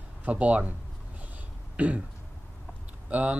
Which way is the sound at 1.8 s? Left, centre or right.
Right.